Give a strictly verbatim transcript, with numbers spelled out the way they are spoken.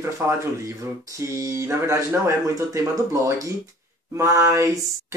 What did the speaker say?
Para falar de um livro que, na verdade, não é muito o tema do blog, mas